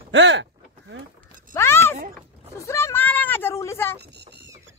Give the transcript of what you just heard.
हैं? बस, ससुरा मारेगा जरूर से।